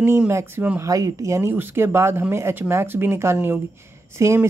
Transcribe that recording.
Maximum height, यानी उसके बाद हमें एच मैक्स भी निकालनी होगी। सेम।